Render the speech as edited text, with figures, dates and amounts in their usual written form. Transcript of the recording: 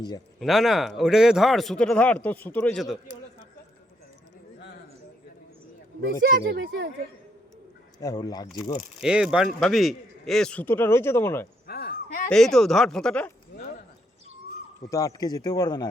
না না, ওইটাকে ধর, সুতোটা ধর, তোর সুতো রয়েছে তো। বেশি আছে, বেশি আছে। হ্যাঁ, ওর লাগছে গো। এ ভাবি, এ সুতোটা রয়েছে তো মনে হয়। এই তো ধর ফোঁতাটা। ও তো আটকে যেতেও পারবে না।